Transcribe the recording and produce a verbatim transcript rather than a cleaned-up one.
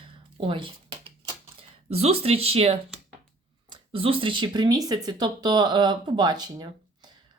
Ой. Зустрічі, зустрічі при місяці, тобто е, побачення.